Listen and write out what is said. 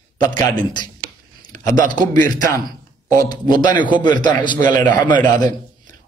Dadkaa dhintay haddaad ku biirtaan ood Waddani ku biirtaan, xisbiga la yidhaha ma idhaahdeen.